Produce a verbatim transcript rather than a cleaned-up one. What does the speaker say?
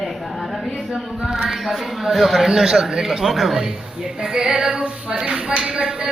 ఒక రెండు నిమిషాలు బ్రేక్ వస్తాను. ఎట్టకేలకు పది పది కట్టె.